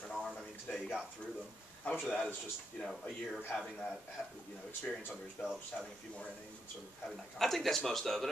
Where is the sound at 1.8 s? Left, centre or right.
Left.